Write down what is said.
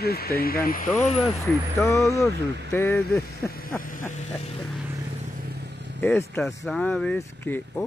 Tengan todas y todos ustedes. Estas aves que